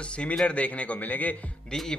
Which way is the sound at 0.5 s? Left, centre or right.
Left.